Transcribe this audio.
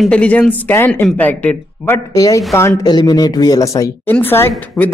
Intelligence can impact it, but AI can't eliminate VLSI. In fact, with